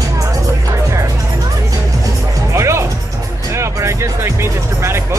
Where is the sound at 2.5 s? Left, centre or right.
Right.